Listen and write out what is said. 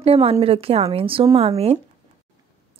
अपने अमान में रखे, आमीन सुम्मा आमीन।